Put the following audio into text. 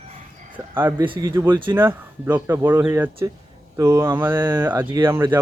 আর বেশি কিছু বলছি না, ব্লগটা বড় হয়ে যাচ্ছে। তো আমাদের আজকে আমরা যাব।